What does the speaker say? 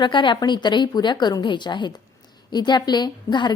प्रकारे आपण इतरही पुऱ्या करून घ्यायच्या आहेत. इथे आपले घार.